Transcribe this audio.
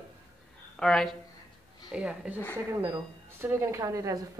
Alright. Yeah, it's a second medal. Still you can count it as a